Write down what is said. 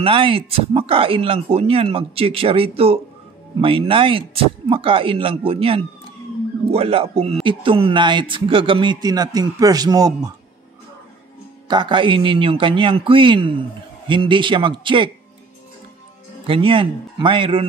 Knight, makain lang po niyan. Mag-check siya rito. May knight, makain lang po niyan. Wala pong itong knight, gagamitin natin first move. Kakainin yung kanyang queen. Hindi siya mag-check. Ganyan. Mayroon.